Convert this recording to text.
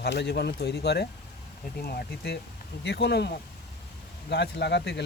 ভালো জীবাণু তৈরি করে। এটি মাটিতে যে কোনো গাছ লাগাতে গেলে।